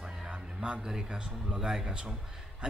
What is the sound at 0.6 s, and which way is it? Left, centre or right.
Speech, right.